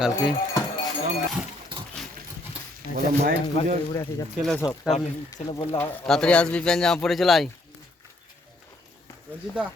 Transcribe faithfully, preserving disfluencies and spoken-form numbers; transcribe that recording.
কালকে। বলো মায়ের পুজো ছেলে সব ছেলে বললে। তাড়াতাড়ি আসবি, প্যান্ট জামা পরে চলাই। রঞ্জিতা।